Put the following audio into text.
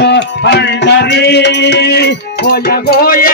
पंढरी होय होय.